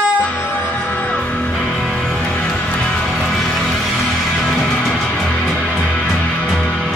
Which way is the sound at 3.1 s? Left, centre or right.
Centre.